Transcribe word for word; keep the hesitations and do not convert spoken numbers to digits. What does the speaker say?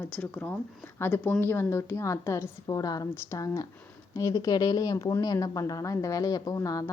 வச்சுருக்குறோம். அது பொங்கி வந்தோட்டியும் அத்தை அரிசி போட ஆரம்பிச்சிட்டாங்க. இதுக்கு இடையில என் பொண்ணு என்ன பண்ணுறான்னா, இந்த வேலையை எப்பவும் நான் தான்.